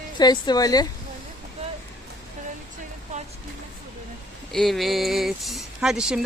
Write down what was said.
Festivali. Böyle bu da kraliçenin taç giyme töreni. Evet. Hadi şimdi.